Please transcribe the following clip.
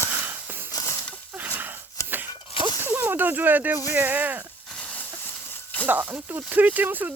푹 묻어줘야 돼, 위에. 나 또 들짐승.